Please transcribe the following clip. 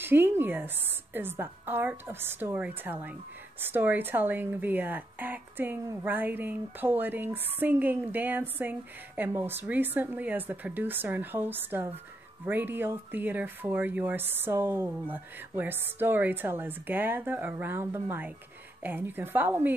Genius is the art of storytelling. Storytelling via acting, writing, poeting, singing, dancing, and most recently as the producer and host of Radio Theater for Your Soul, where storytellers gather around the mic. And you can follow me